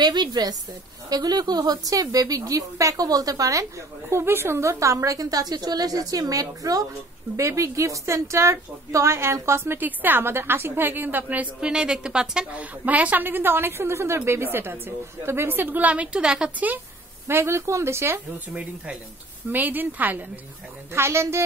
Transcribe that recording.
Baby dress set, এগুলি হচ্ছে baby gift প্যাকও বলতে পারেন, খুবই সুন্দর। তো আমরা কিন্তু আজকে চলে এসেছি metro baby gift centre toy and কসমেটিক্সে। আমাদের আশিক ভাইকে কিন্তু আপনারা স্ক্রিনেই দেখতে পাচ্ছেন। ভাইয়ের সামনে কিন্তু অনেক সুন্দর সুন্দর বেবি সেট আছে। তো বেবি সেট গুলো আমি একটু দেখাচ্ছি। ভাই, এগুলো কোন দেশে? এটা হচ্ছে made in Thailand. Made in Thailand. থাইল্যান্ডের।